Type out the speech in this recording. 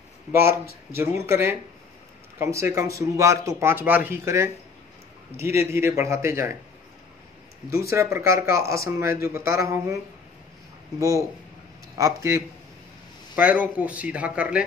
बार ज़रूर करें, कम से कम शुरू बार तो 5 बार ही करें, धीरे धीरे बढ़ाते जाएं। दूसरा प्रकार का आसन मैं जो बता रहा हूँ वो आपके पैरों को सीधा कर लें।